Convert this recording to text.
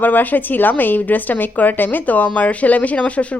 বাসায় ছিলাম এই ড্রেসটা মেক করার টাইমে। তো আমার সেলাই মেশিন আমার শ্বশুর।